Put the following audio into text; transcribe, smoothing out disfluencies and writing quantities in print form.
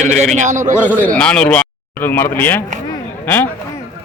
எடுத்துருக்கிறீங்க? 400 ரூபா மரத்துலையே. ஆ.